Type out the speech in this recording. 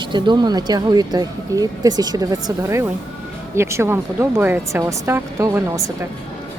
Вдома натягуєте і 1900 гривень. Якщо вам подобається ось так, то ви носите.